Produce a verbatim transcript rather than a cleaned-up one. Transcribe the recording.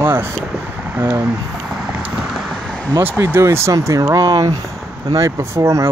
Left. Um, must be doing something wrong the night before my